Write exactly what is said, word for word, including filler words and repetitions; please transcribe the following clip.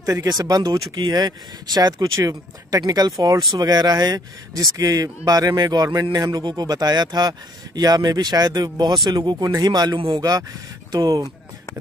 तरीके से बंद हो चुकी है। शायद कुछ टेक्निकल फॉल्ट्स वगैरह है जिसके बारे में गवर्नमेंट ने हम लोगों को बताया था, या मे बी शायद बहुत से लोगों को नहीं मालूम होगा। तो।